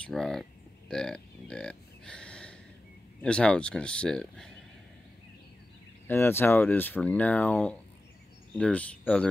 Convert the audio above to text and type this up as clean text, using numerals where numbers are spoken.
Rock, that, that. Is how it's going to sit. And that's how it is for now. There's other